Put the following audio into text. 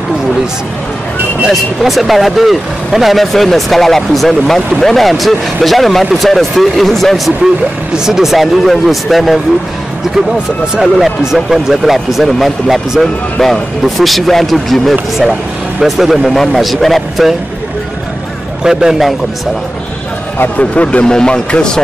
Tout volé ici. On s'est baladé, on a même fait une escale à la prison de Mantoum. On est entré, les gens de Mantoum sont restés, ils ont ils sont descendus, ils ont vu le système, ont vu. Dit que non, c'est passé à la prison qu'on disait que la prison de Mantoum, la prison bon, de Fochivé entre guillemets, tout ça là. Donc c'était des moments magiques. On a fait près d'un an comme ça là. À propos des moments, quels sont